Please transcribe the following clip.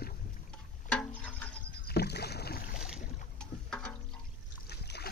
(no speech)